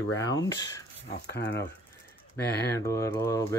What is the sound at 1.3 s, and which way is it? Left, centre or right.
Speech, left.